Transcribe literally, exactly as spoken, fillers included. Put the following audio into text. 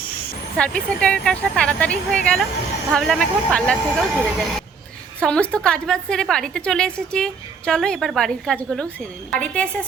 Service সেন্টারের কাজটা তাড়াতাড়ি হয়ে গেল, ভাবলাম একবার পার্লার থেকেও ঘুরে যাই। সমস্ত কাজ বাজ সেরে বাড়িতে চলে এসেছি। চলো এবার বাড়ির কাজগুলোও সেরে নিই। বাড়িতে এসে।